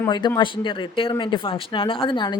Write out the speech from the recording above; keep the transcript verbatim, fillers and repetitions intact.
മൊയ്തു മാഷിന്റെ റിട്ടയർമെൻറ്റ് ഫംഗ്ഷനാണ്. അതിനാണ്.